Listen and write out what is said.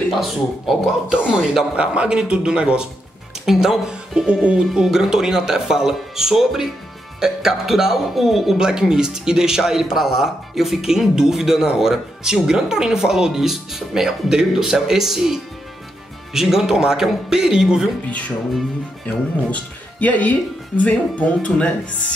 Passou. Olha qual é o tamanho, a magnitude do negócio. Então, o Gran Torino até fala sobre capturar o Black Mist e deixar ele pra lá. Eu fiquei em dúvida na hora. Se o Gran Torino falou disso, meu Deus do céu, esse Gigantomachia é um perigo, viu? O bicho é um monstro. E aí vem um ponto, né?